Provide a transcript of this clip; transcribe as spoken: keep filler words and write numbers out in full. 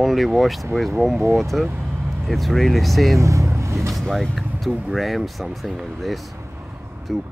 Only washed with warm water. It's really thin. It's like two grams, something like this. two.